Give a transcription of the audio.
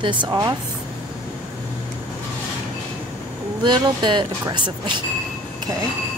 This off a little bit aggressively, okay?